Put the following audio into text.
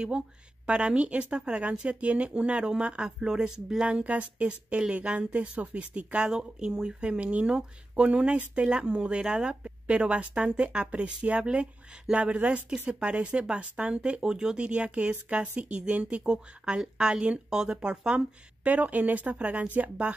Para mí esta fragancia tiene un aroma a flores blancas, es elegante, sofisticado y muy femenino, con una estela moderada pero bastante apreciable. La verdad es que se parece bastante, o yo diría que es casi idéntico al Alien Eau de Parfum, pero en esta fragancia baja.